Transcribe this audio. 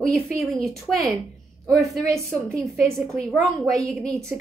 or you're feeling your twin, or if there is something physically wrong where you need to